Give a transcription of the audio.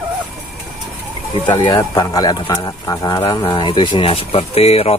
Kita lihat barangkali ada penasaran. Nah, itu isinya seperti roti.